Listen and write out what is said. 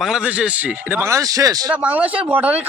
বাংলাদেশে এসেছি, এটা বাংলাদেশ শেষ। এটা বাংলাদেশের বর্ডারের।